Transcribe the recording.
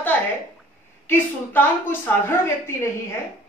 है कि सुल्तान कोई साधारण व्यक्ति नहीं है।